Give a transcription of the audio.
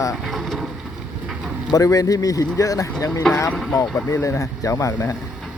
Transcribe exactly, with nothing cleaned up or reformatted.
บริเวณที่มีหินเยอะนะ ยังมีน้ำหมอกแบบนี้เลยนะเจ๋วมากนะฮะ